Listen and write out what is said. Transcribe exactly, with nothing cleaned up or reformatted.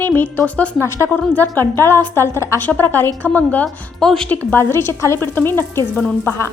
नेहमी तोच तोच नाश्ता करून जर कंटाळा असाल तर अशा प्रकारे खमंग पौष्टिक बाजरीचे थालीपीठ तुम्ही नक्कीच बनवून पहा.